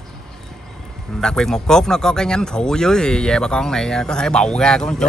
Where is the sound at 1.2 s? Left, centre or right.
Centre.